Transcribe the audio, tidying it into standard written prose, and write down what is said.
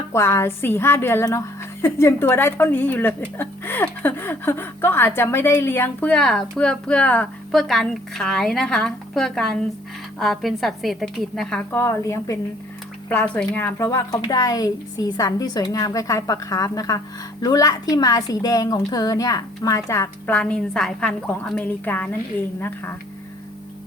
กว่า4-5 เดือนแล้วเนาะ ยังตัวได้เท่านี้อยู่เลย ก็อาจจะไม่ได้เลี้ยงเพื่อการขายนะคะ เพื่อการ เป็นสัตว์เศรษฐกิจนะคะ ก็เลี้ยงเป็นปลาสวยงาม เพราะว่าเขาได้สีสันที่สวยงามคล้ายๆปลาคาร์ฟนะคะ รู้ละที่มาสีแดงของเธอเนี่ยมาจากปลานิลสายพันธุ์ของอเมริกานั่นเองนะคะ